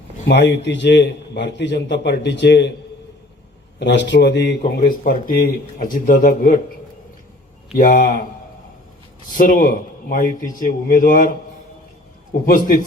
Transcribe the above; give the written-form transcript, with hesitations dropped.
महायुतीचे, भारतीय जनता पार्टीचे, राष्ट्रवादी काँग्रेस पार्टी अजितदादा गट या सर्व महायुतीचे उमेदवार उपस्थित.